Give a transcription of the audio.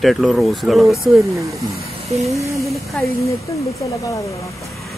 ആയിട്ടുള്ള rose colour. Rose വരുന്നുണ്ട്. പിന്നെ അതിൽ കഴിഞ്ഞിട്ടുണ്ട് ചില കളറുകളൊക്കെ.